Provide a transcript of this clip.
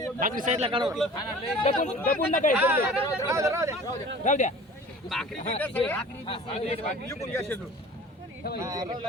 भाकरी साईडला काढा. दबून दबून नका हे करू. राहू द्या.